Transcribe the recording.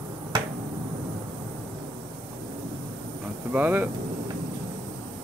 That's about it.